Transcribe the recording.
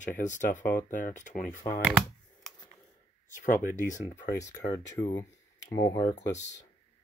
Of his stuff out there to 25. It's probably a decent price card too. Moe Harkless.